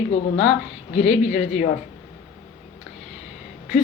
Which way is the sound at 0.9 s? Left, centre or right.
Left.